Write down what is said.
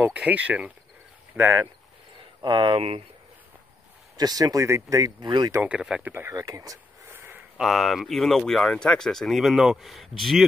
Location that just simply they really don't get affected by hurricanes. Even though we are in Texas, and even though